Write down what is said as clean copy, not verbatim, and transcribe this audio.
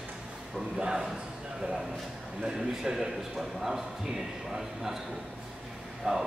From God that I met. And let me set it up this way. When I was a teenager, when I was in high school,